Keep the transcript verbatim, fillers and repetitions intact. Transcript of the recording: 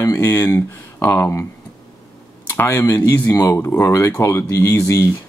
I'm in um, I am in easy mode, or they call it the easy.